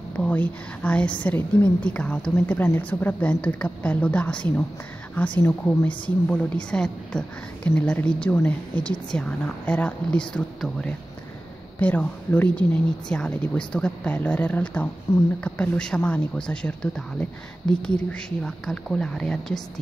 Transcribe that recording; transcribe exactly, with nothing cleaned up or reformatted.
Poi a essere dimenticato, mentre prende il sopravvento il cappello d'asino, asino come simbolo di Set, che nella religione egiziana era il distruttore. Però l'origine iniziale di questo cappello era in realtà un cappello sciamanico sacerdotale di chi riusciva a calcolare e a gestire.